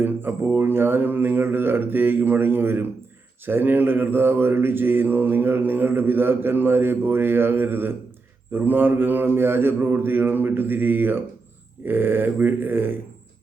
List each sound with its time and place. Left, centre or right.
0.0 s mantra: right